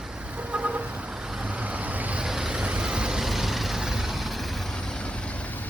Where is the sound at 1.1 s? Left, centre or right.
Centre.